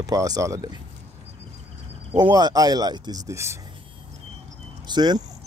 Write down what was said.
Pass all of them. What one highlight is this. See?